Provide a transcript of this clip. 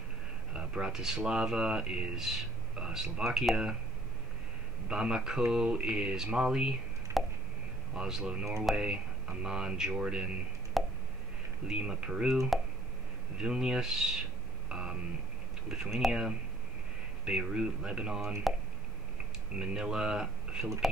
Bratislava is Slovakia. Bamako is Mali. Oslo, Norway. Amman, Jordan. Lima, Peru. Vilnius, Lithuania. Beirut, Lebanon. Manila, Philippines.